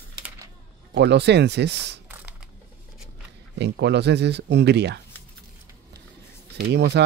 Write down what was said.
Colosenses. En Colosenses, Hungría. Seguimos.